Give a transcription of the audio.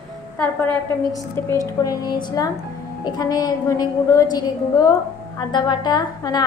তারপরে একটা মিক্সিতে পেস্ট করে নিয়েছিলাম। এখানে ধনে গুঁড়ো, জিরে গুঁড়ো, আদা বাটা, মানে।